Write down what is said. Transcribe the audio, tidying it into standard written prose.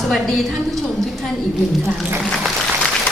สวัสดีท่านผู้ชมทุกท่านอีกหนึ่งครั้งค่ะ